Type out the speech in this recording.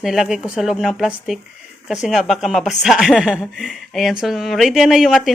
Nilagay ko sa loob ng plastic kasi nga baka mabasa. Ayan, so ready na yung ating